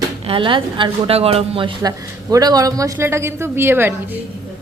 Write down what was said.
এলাচ আর গোটা গরম মশলা। গোটা গরম মশলাটা কিন্তু বিয়ে বাড়ির।